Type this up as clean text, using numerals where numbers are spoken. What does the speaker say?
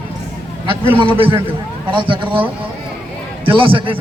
నక్కపల్లి మండల ప్రెసిడెంట్ పడాల చక్రరావు, జిల్లా సెక్రటరీ.